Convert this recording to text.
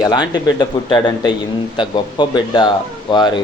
ఎలాంటి బిడ్డ పుట్టాడంటే ఇంత గొప్ప బిడ్డ వారు.